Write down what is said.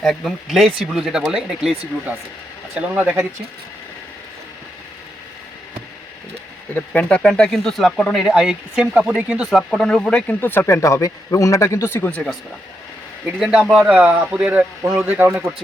একদম glossy blue যেটা বলে, এটা গ্লেসি ব্লুটা আছে। আচ্ছা, ওড়না দেখা দিচ্ছি। এটা প্যান্টটা কিন্তু স্ল্যাব কটন, এটা সেম কাপড়ে কিন্তু স্ল্যাব কটনের উপরে কিন্তু প্যান্টটা হবে এবং উন্নাটা কিন্তু সিকোয়েন্সের কাজ করা। এই ডিজাইনটা আমার আপুদের অনুরোধের কারণে করছি।